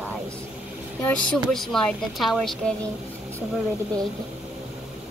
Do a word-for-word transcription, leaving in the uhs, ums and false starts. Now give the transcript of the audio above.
Guys, you're super smart. The tower's getting super really big.